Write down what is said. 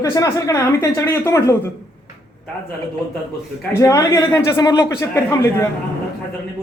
Location असेल का नाही? आम्ही त्यांच्याकडे येतो म्हटलं होतं. तास झालं, 2 तास बसलो काय. जेवायला गेले, त्यांच्यासमोर लोक शेतकरी थांबले त्या. आमदार खासदारांनी.